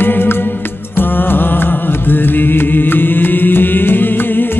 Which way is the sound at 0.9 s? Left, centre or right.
Left.